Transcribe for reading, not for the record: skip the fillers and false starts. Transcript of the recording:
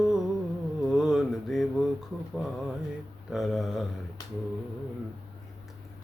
দেব খোপায় তারার ফুল।